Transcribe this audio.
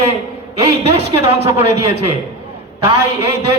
এই দেশকে ধ্বংস করে দিয়েছে। তাই এই দেশ।